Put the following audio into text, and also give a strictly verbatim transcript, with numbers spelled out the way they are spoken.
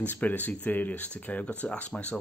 Conspiracy theorist, okay? I've got to ask myself.